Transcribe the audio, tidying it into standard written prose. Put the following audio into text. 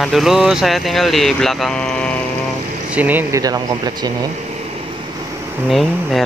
Nah, dulu saya tinggal di belakang sini, di dalam kompleks ini. Ini daerah.